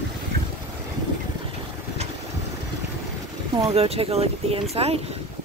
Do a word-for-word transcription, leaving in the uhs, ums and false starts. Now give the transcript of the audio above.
We'll go take a look at the inside.